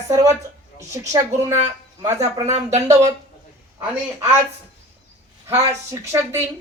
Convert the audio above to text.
सर्वच शिक्षक गुरूंना माझा प्रणाम, दंडवत. आणि आज हा शिक्षक दिन.